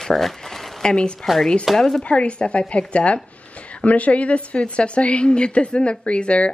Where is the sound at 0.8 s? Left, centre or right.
Left.